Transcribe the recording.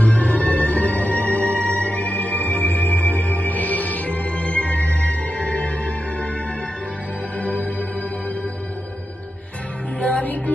На вікні.